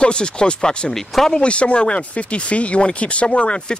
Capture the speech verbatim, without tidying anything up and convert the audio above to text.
Close is close proximity, probably somewhere around fifty feet. You want to keep somewhere around fifty.